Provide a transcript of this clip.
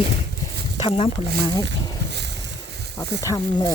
ทำน้ำผลไม้ เอาไปทำ